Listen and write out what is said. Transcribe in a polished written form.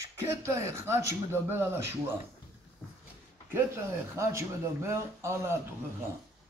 קטע אחד שמדבר על השבועה, קטע אחד שמדבר על התוכחה.